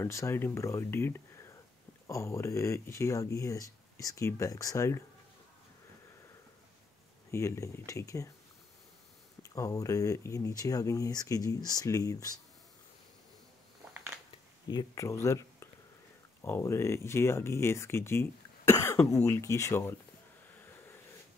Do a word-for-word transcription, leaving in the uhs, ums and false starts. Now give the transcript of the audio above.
Side embroidered और ये आ गई है इसकी बैक साइड, ये लें जी, ठीक है। और ये नीचे आ गई हैं इसकी जी स्लीव्स, ये ट्राउज़र, और ये आ गई है इसकी जी वूल की शॉल।